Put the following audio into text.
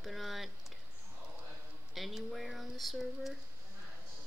But not anywhere on the server.